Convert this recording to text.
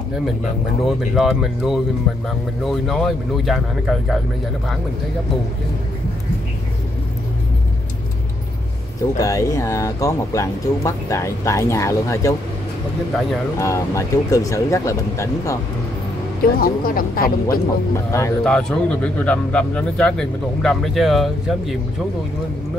Để mình nuôi, mình lo, mình nuôi, mình nuôi nó, mình nuôi cha mẹ nó cày cày, bây giờ nó phản mình thấy rất buồn chứ. Chú kể có một lần chú bắt tại nhà luôn hả chú? Bắt dính tại nhà luôn. Mà chú cư xử rất là bình tĩnh phải không? Chú không có động tay động chân luôn. Người ta xuống tôi biết tôi đâm cho nó chết đi, mà tôi không đâm nó chứ sớm gì mà xuống tôi.